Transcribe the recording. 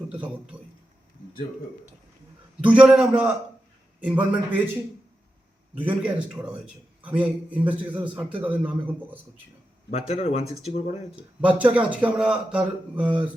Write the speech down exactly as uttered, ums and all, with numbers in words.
করতে সমর্থ হই। দুজনের আমরা ইনভলভমেন্ট পেয়েছি, দুজনকে অ্যারেস্ট করা হয়েছে। আমি ইনভেস্টিগেশনের স্বার্থে তাদের নাম এখন প্রকাশ করছি না। বাচ্চাটার one sixty four করা হয়েছে। বাচ্চাকে আজকে আমরা তার আহ,